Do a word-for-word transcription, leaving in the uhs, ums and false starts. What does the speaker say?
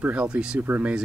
Super healthy, super amazing.